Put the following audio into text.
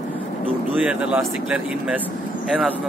Durduğu yerde lastikler inmez. En azından.